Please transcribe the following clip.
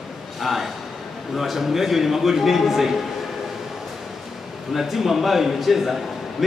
Haya, kuna washambuliaji wenye magoli mengi zaidi. Tuna timu ambayo imecheza.